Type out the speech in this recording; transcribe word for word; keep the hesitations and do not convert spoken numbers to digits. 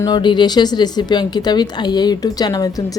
Delicious recipe Ankita with आई या YouTube चॅनलमध्ये तुमचं.